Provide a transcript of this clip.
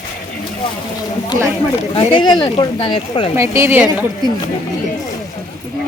ಇಲ್ಲ, ನಾನು ಎತ್ಕೊಳ್ಳಲ್ಲ. ಮೆಟೀರಿಯಲ್. ಕೊಡ್ತೀನಿ.